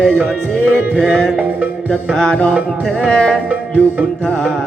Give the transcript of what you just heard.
ยอดสีแทงจะทาน้องแท้อยู่บุญทา